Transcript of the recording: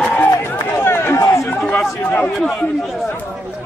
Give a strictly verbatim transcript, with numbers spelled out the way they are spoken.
Jedną sytuację miał, jedną wykorzystał.